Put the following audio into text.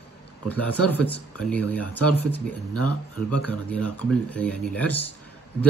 قلت لها اعترفت؟ قال لي هي اعترفت بان البكرة ديالها قبل يعني العرس.